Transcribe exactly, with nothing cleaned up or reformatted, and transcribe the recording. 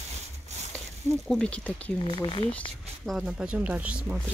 Ну, кубики такие у него есть. Ладно, пойдем дальше смотреть.